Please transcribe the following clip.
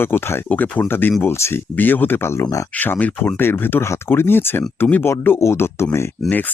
কোথায়? ওকে ফোনটা দিন বলছি। বিয়ে হতে পারল না, স্বামীর ফোনটা এর ভেতর হাত করে নিয়েছেন। তুমি বড্ড ঔদত্ত মেয়ে। নেক্সট।